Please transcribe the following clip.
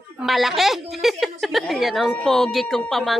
Malaki. Yan ang pogi kong pamangkin.